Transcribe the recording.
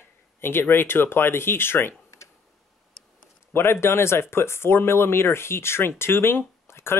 and get ready to apply the heat shrink. What I've done is I've put 4mm heat shrink tubing. I cut